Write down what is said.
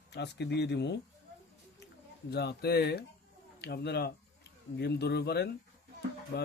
আজকে দিয়ে দিব, যাতে আপনারা গেম ধরতে পারেন বা।